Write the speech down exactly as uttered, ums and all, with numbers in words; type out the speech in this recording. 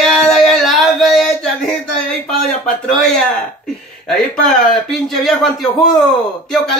Bien loco, Chanita, ahí para Doña Patrulla. Ahí para el pinche viejo antiojudo, tío Cal.